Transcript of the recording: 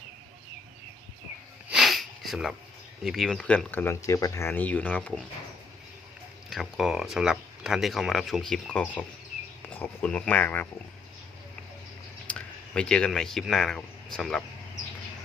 สำหรับพี่ๆเพื่อนๆกำลังเจอปัญหานี้อยู่นะครับผม ครับก็สำหรับท่านที่เข้ามารับชมคลิปก็ขอบคุณมากๆนะครับผม ไว้เจอกันใหม่คลิปหน้านะครับสำหรับ